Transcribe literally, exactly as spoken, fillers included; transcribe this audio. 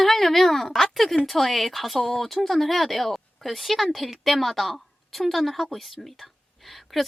하려면 마트 근처에 가서 충전을 해야 돼요. 그래서 시간 될 때마다 충전을 하고 있습니다. 그래서.